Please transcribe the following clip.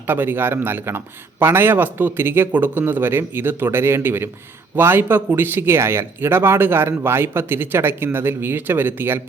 നഷ്ടപരിഹാരം നൽകണം. പണയ വസ്തു തിരികെ കൊടുക്കുന്നതുവരെയും ഇത് തുടരേണ്ടി വരും. വായ്പ കുടിശ്ശികയായാൽ ഇടപാടുകാരൻ വായ്പ തിരിച്ചടയ്ക്കുന്നതിൽ വീഴ്ച വരുത്തിയാൽ.